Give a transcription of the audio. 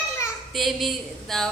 ते मी.